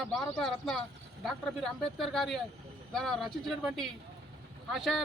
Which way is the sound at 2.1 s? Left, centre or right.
Centre.